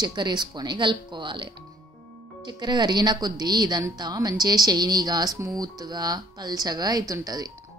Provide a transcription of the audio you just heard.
చక్కెర వేసుకొని కలుపుకోవాలి. చక్కెర కరిగిన కొద్దీ ఇదంతా మంచిగా షైనీగా, స్మూత్గా, పల్చగా అవుతుంటుంది.